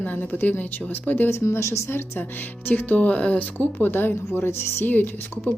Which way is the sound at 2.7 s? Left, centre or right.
Left.